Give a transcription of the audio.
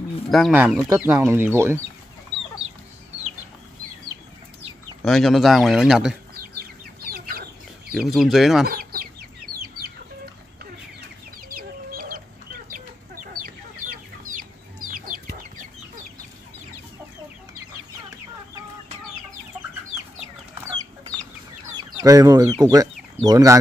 Đang làm nó cất dao làm gì vội đấy. Đây, cho nó ra ngoài nó nhặt đi. Kiếm run dế nó ăn. Cây vào cái cục ấy, đuổi con gà.